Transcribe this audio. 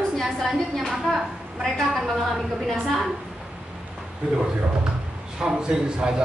Selanjutnya maka mereka akan mengalami kebinasaan. 그래 보세요. 창세기 4장.